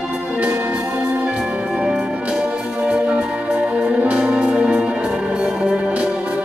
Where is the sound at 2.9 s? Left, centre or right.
Centre.